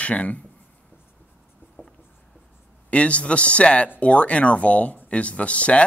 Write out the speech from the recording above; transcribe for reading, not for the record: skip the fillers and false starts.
Is the set or interval, is the set.